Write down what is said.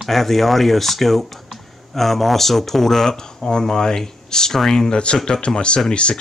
I have the Audioscope also pulled up on my screen that's hooked up to my